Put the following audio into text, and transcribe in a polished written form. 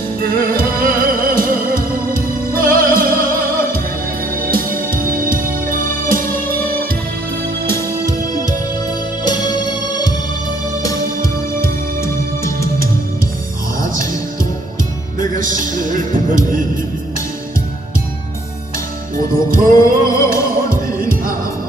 아직도 내게 슬픔이 오독하니.